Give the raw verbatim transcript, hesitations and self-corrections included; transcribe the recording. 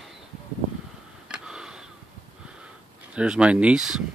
There's my niece.